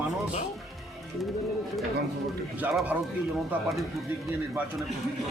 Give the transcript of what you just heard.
মানুষ যারা ভারতীয় জনতা পার্টির প্রতীক নিয়ে নির্বাচনে প্রতিদ্বন্দ্বিতা।